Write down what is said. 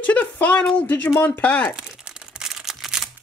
To the final Digimon pack.